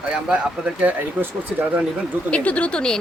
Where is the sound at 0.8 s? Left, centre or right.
Right.